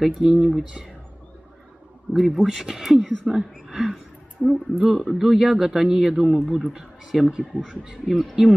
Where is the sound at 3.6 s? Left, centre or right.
Centre.